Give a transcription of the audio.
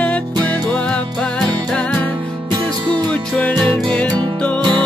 Puedo apartar y te escucho en el viento.